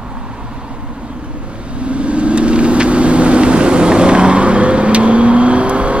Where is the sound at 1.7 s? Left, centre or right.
Right.